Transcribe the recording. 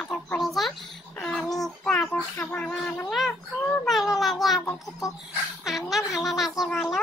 আদর করে যায়, আমি একটু আদর খাবো। আমার না খুব ভালো লাগে আদর খেতে, কার না ভালো লাগে বলো?